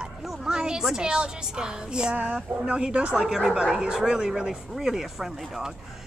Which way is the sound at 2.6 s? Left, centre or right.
Centre.